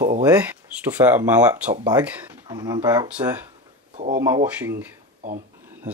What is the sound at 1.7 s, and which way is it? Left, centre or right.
Speech, centre.